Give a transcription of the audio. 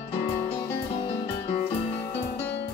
(no speech)